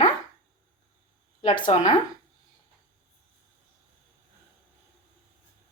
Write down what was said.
ಲಟ್ಸೋಣ.